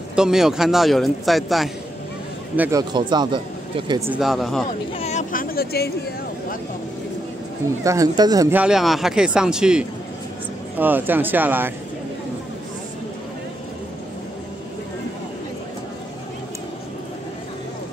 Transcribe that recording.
都没有看到有人在戴那个口罩的，就可以知道了哈。哦，你看要爬那个阶梯，我懂。嗯，但是很漂亮啊，还可以上去，这样下来。